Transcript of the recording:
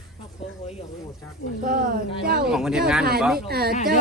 ก็เจ้า ของคนเฮ็ดงาน เจ้าถ่ายไม่เจ้า